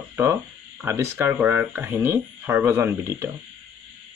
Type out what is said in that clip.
আৱিষ্কাৰ কৰাৰ কাহিনী সৰ্বজনবিদিত।